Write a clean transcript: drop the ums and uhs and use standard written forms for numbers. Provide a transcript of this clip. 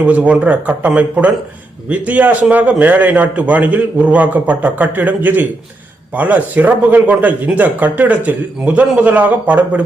போன்ற கட்டமைப்புடன் வித்தியாசமாக மேலை நாட்டு பாணியில் உருவாக்கப்பட்ட கட்டிடம் இது. பல சிறப்புகள் கொண்ட இந்த கட்டிடத்தில் முதன் முதலாக படப்பிடிப்பு.